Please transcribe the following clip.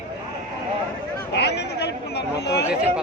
మొత్తం వచ్చేసి.